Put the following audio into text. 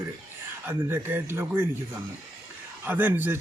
അതിന്റെ കാറ്റലോഗും എനിക്ക് തന്നു. അതനുസരിച്ച്.